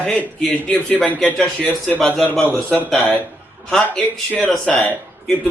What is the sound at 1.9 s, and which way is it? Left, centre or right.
A man's voice, centre.